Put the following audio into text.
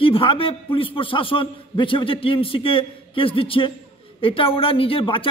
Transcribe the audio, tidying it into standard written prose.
কিভাবে পুলিশ প্রশাসন বেছে বেছে টিএমসিকে কেস দিচ্ছে, এটা ওরা নিজের বাঁচা।